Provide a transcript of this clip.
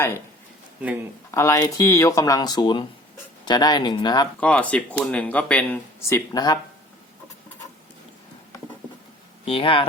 1 อะไรที่ยกกำลัง0จะได้1นะครับ ก็10คูณ1ก็เป็น10นะครับ มีค่า